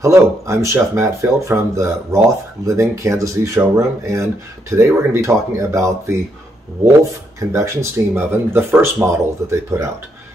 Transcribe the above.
Hello, I'm Chef Mattfield from the Roth Living Kansas City showroom, and today we're going to be talking about the Wolf Convection Steam Oven, the first model that they put out.